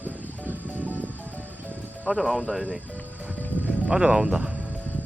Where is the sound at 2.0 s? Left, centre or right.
Centre.